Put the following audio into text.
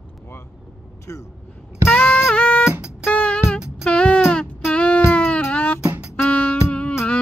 1, 2.